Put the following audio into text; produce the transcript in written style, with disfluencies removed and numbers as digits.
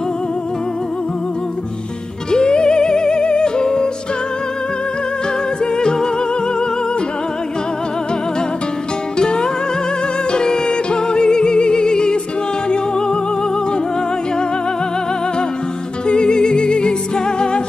Ивушка зеленая, над рекой склоненная, ты скажи.